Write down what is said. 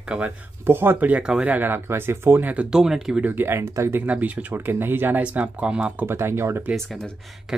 Cover बहुत बढ़िया cover है। अगर आपके पास ये फ़ोन है तो 2 मिनट की वीडियो के एंड तक देखना, बीच में छोड़ के नहीं जाना। इसमें हम आपको बताएंगे ऑर्डर प्लेस के अंदर।